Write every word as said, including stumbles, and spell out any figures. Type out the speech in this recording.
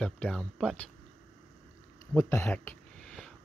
Step down, but what the heck.